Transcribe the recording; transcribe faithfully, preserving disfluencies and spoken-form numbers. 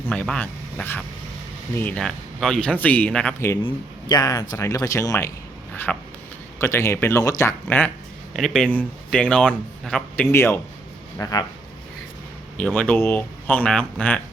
ใหม่บ้างนะครับ นี่นะก็อยู่ชั้น สี่ นะครับ เห็นย่านสถานีรถไฟเชียงใหม่นะครับ ก็จะเห็นเป็นโรงรถจักรนะ อันนี้เป็นเตียงนอนนะครับ เตียงเดี่ยวนะครับ เดี๋ยวมาดูห้องน้ำนะฮะ